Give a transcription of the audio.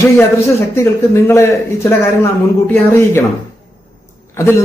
പക്ഷേ ഈ അദൃശ്യ ശക്തികൾക്ക് നിങ്ങളെ ഈ ചില കാര്യങ്ങൾ മുൻകൂട്ടി അറിയിക്കണം. അതിൽ.